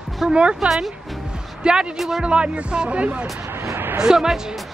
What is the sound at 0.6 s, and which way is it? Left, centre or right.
Speech, centre.